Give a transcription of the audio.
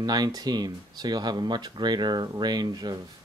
19, so you'll have a much greater range of